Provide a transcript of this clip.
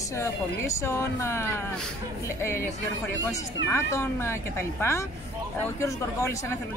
Πωλήσεων, πληροφοριακών συστημάτων κτλ. Ο κύριος Γοργόλης, ένα.